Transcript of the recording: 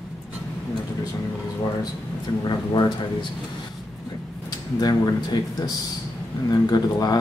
We're gonna have to do something with these wires. I think we're gonna have to wire tie these. Okay. And then we're gonna take this and then go to the last.